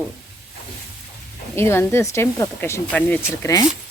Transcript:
இது வந்து stem propagation பண்ணி வச்சுருக்கிறேன்.